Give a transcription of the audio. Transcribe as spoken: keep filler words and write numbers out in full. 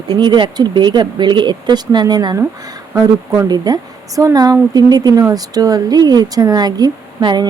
ಇದು ಆ್ಯಕ್ಚುಲಿ ಬೇಗ ಬೆಳಗ್ಗೆ ಎದ್ದ ತಕ್ಷಣನೇ ನಾನು ರುಬ್ಕೊಂಡಿದ್ದೆ. ಸೊ ನಾವು ತಿಂಡಿ ತಿನ್ನೋವಷ್ಟು ಅಲ್ಲಿ ಚೆನ್ನಾಗಿ ಮ್ಯಾರಿನೇಟ್.